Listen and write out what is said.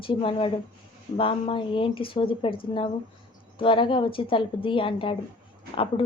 మనవడు, బామ్మ ఏంటి సోది పెడుతున్నావు, త్వరగా వచ్చి తలుపు తీయి అంటాడు. అప్పుడు.